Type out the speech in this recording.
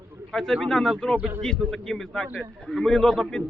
Хай ця війна нас зробить дійсно такими, знаєте, що ми один одного.